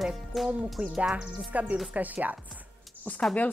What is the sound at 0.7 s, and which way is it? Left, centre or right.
Speech, right.